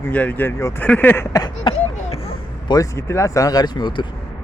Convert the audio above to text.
Gel gel otur. Polis gitti lan, sana karışmıyor, otur.